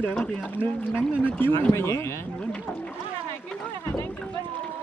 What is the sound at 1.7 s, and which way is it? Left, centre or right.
Speech, left.